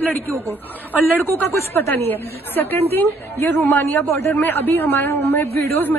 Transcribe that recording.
लड़कियों को, और लड़कों का कुछ पता नहीं है। सेकंड थिंग, ये रोमानिया बॉर्डर में अभी हमें वीडियोस।